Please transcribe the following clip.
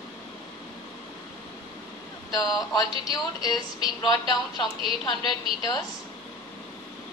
The altitude is being brought down from 800 meters.